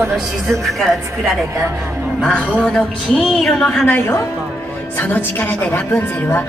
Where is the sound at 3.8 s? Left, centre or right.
Left.